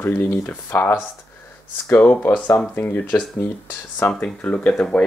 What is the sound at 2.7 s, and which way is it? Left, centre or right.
Speech, left.